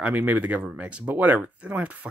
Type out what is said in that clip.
I mean, maybe the government makes them, but whatever. They don't have to